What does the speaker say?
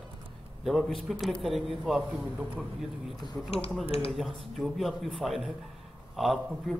जब आप इस पर क्लिक करेंगे तो आपकी विंडो पर ये कंप्यूटर ओपन हो जाएगा। यहाँ से जो भी आपकी फ़ाइल है आप कंप्यूटर।